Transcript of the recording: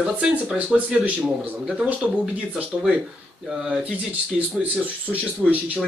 В AdSense происходит следующим образом. Для того, чтобы убедиться, что вы физически существующий человек,